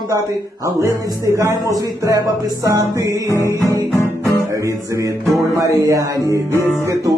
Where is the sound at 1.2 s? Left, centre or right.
Right.